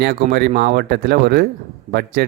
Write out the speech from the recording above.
கன்னியாகுமரி மாவட்டத்தில் ஒரு பட்ஜெட்.